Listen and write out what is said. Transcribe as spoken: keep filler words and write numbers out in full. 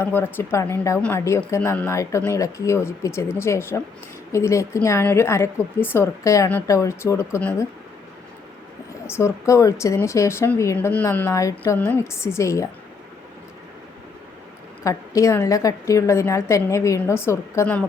കുറച്ച് പണി ഉണ്ടാവും. അടിയൊക്കെ നന്നായിട്ടൊന്ന് ഇളക്കി യോജിപ്പിച്ചതിന് ശേഷം ഇതിലേക്ക് ഞാനൊരു അരക്കുപ്പി സുർക്കയാണ് കേട്ടോ ഒഴിച്ചു കൊടുക്കുന്നത്. സുർക്ക ഒഴിച്ചതിന് ശേഷം വീണ്ടും നന്നായിട്ടൊന്ന് മിക്സ് ചെയ്യുക. കട്ടി നല്ല കട്ടിയുള്ളതിനാൽ തന്നെ വീണ്ടും സുർക്ക നമുക്ക്.